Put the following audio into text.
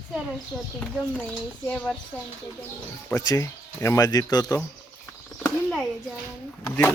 સરસ્વતી ગમે એ છે, વર્ષાંતે ગમે. પછી એમાં જીતો તો? જિલ્લાએ જવાનું. જિલ્લા.